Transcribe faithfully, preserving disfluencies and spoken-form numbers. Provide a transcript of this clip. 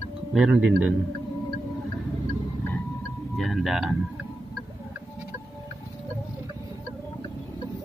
Meron din dun. Ayan, diyan ang daan.